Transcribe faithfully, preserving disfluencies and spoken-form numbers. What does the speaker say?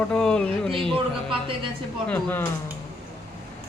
পটল উনি পাতে গেছে পটল। হ্যাঁ।